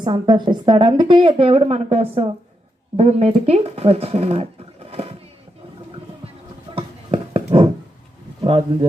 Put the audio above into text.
సంతోషిస్తాడు. అందుకే దేవుడు మన కోసం భూమి మీదకి వచ్చి ఉన్నాడు. ప్రార్థన.